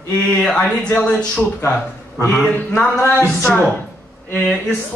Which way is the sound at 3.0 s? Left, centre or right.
Left.